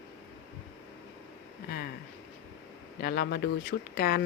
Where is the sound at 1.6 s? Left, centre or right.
Left.